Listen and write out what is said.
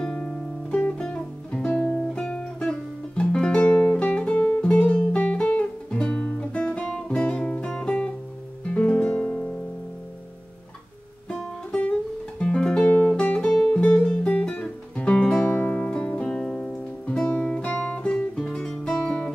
(no speech)